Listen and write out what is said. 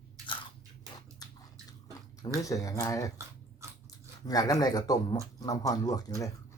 มันไม่เสียง่ายเลย อยากน้ำใดก็ต้มน้ำร้อนลวกอยู่เลย